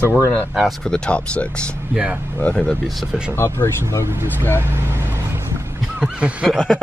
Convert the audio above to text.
So we're going to ask for the top 6. Yeah. I think that'd be sufficient. Operation Logan just got.